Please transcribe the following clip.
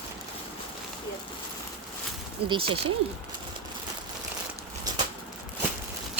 తీసేసి.